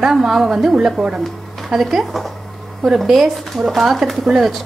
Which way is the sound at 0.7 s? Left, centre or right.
Centre.